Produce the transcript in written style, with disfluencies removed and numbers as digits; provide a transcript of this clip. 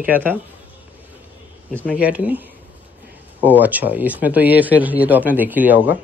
क्या था इसमें, क्या है टिनी? ओ अच्छा, इसमें तो ये फिर ये तो आपने देख ही लिया होगा।